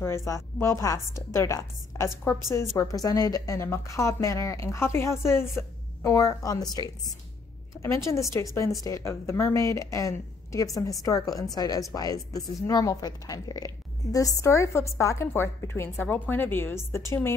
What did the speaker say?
Stories last well past their deaths, as corpses were presented in a macabre manner in coffeehouses or on the streets. I mentioned this to explain the state of the mermaid and to give some historical insight as why this is normal for the time period. This story flips back and forth between several point of views, the two main